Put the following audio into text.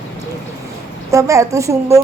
তবে এত সুন্দর।